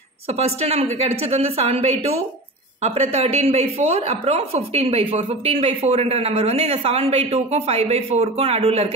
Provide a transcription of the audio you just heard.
So first நமக்கு கிடைச்சது வந்து 7/2, அப்புறம் 13/4, அப்புறம் 15/4. 15/4ன்ற நம்பர் வந்து இந்த 7/2க்கும் 5/4க்கும் நடுவில் இருக்குது.